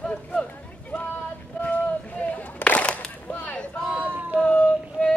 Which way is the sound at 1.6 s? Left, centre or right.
Left.